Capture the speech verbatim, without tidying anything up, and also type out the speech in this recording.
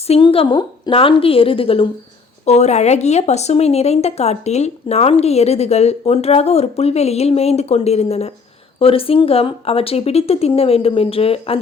சிங்கமும் நான்கு எருதுகளும். ஓர் அழகிய பசுமை நிறைந்த காட்டில் நான்கு எருதுகள் ஒன்றாக ஒரு புல்வெளியில் மேய்ந்து கொண்டிருந்தன. ஒரு சிங்கம் அவற்றை பிடித்து தின்ன வேண்டுமென்று அந்த.